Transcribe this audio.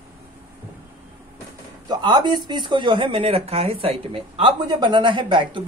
तो अब इस पीस को जो है मैंने रखा है साइड में। अब मुझे बनाना है बैग। तो।